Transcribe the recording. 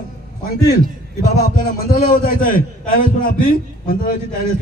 सांगतील की बाबा, आपल्याला मंत्रालयावर जायचं आहे, त्यावेळेस पण आपली मंत्रालयाची तयारी असली.